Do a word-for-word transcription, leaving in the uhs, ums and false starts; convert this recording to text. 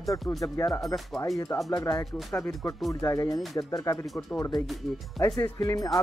गदर to जब ग्यारह अगस्त को आई है तो अब लग रहा है कि उसका भी रिकॉर्ड टूट जाएगा, यानी गद्दर का भी रिकॉर्ड तोड़ देगी ये। ऐसे इस फिल्म में आप।